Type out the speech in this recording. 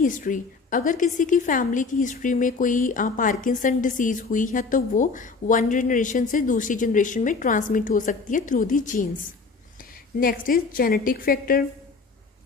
History, अगर किसी की फैमिली की हिस्ट्री में कोई पार्किंसन डिसीज हुई है तो वो वन जनरेशन से दूसरी जनरेशन में ट्रांसमिट हो सकती है through the genes. Next is genetic factor.